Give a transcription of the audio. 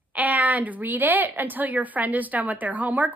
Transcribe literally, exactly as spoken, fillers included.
and read it until your friend is done with their homework.